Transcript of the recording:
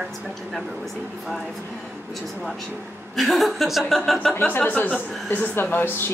Expected number was 85, which is a lot of sheep. And you said this is the most sheep.